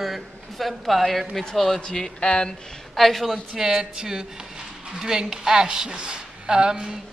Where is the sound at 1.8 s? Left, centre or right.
Left.